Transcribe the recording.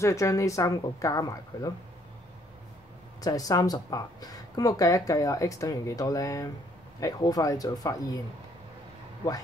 所以將呢三個加埋佢咯，就係38。咁我計一計啦，x 等於幾多咧？好快就發現，喂。